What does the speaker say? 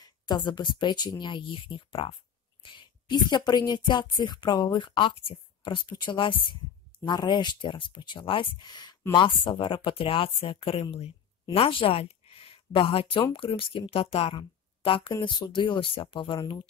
та забезпечення їхніх прав. Після прийняття цих правових актів нарешті розпочалась масова репатріація кримли. На жаль, багатьом кримським татарам так і не судилося повернутися.